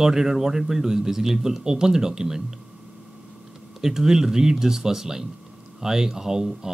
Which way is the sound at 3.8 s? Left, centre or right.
Centre.